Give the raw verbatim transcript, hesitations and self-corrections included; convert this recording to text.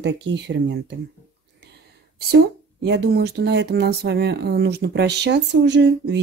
Такие ферменты. Все. Я думаю, что на этом нам с вами нужно прощаться уже.